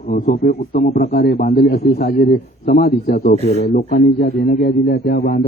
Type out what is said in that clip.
सोपे उत्तम प्रकारे बांधले असे साजेरे समाधीच्या चौफेर. लोकांनी ज्या देणग्या दिल्या त्या बांध.